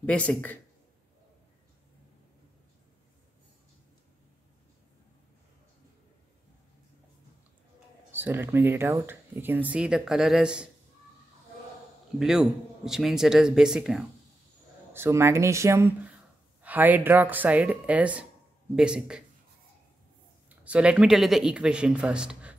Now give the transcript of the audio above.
basic. So let me get it out. You can see the color is blue, which means it is basic now. So magnesium hydroxide is basic. So let me tell you the equation first.